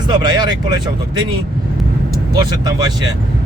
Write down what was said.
Dobra, Jarek poleciał do Gdyni, poszedł tam właśnie.